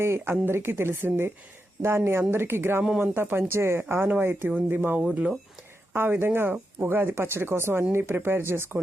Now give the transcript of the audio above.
అందరికీ తెలిసిందే. దాన్ని అందరికీ గ్రామం అంతా పంచే ఆనవాయితీ ఉంది మా ఊర్లో. ఆ విధంగా ఉగాది పచ్చడి కోసం అన్నీ ప్రిపేర్ చేసుకోండి.